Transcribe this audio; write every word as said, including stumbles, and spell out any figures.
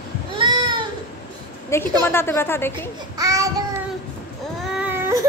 দেখি তোমার দাঁতে ব্যথা, দেখি।